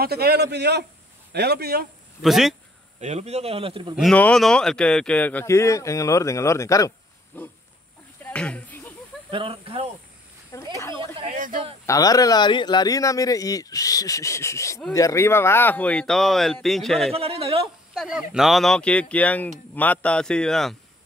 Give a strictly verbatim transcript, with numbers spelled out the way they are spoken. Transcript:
Ella lo pidió. Ella lo pidió. Pues sí. Ella lo pidió que yo le estripe el huevo. No, no, el que, que aquí en el orden, en el orden, Caro. Pero, Caro. Agarre la, la harina, mire, y de arriba abajo y todo el pinche. ¿No la harina yo? No, no, ¿quién mata así, verdad?